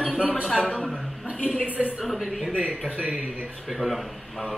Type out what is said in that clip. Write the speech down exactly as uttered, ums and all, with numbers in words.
Hindi Masarap, masyadong masarap naman. Mahilig sa strawberry. Hindi, kasi in-expect ko lang.